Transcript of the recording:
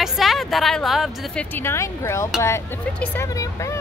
I said that I loved the 59 grill, but the 57 ain't bad.